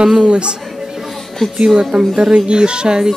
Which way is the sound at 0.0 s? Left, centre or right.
Right.